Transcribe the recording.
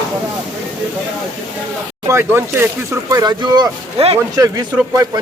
रुपये, 221 रुपये राजू, 220 रुपये.